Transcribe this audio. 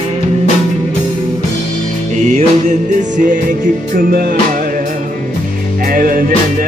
You did the same, keep come out.